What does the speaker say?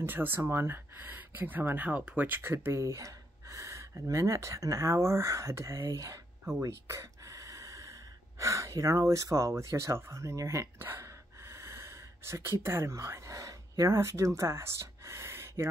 Until someone can come and help, which could be a minute, an hour, a day, a week. You don't always fall with your cell phone in your hand. So keep that in mind. You don't have to do them fast. You don't